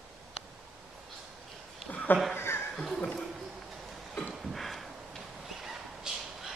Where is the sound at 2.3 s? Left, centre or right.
Left.